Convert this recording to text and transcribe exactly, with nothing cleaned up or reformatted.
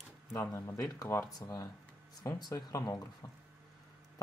Данная модель кварцевая с функцией хронографа.